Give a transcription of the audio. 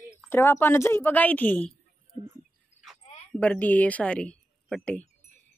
तेरे पापा ने जई बगाई थी, भर दिए ये सारी पट्टे।